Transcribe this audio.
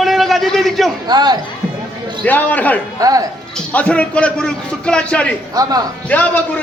அதிதிக்கும் தேவர்கள் அசுர குல குரு சுக்கிராச்சாரி, ஆமா, தேவகுரு.